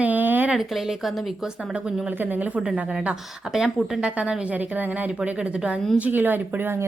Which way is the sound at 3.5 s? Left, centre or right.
Centre.